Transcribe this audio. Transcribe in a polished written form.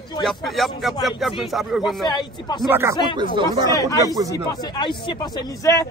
Y ap jwenn sa pou yo jwenn nan. Nou pa ka kont prezidan, nou pa ka kont rèv prezidan. Ayisyen pase mizè.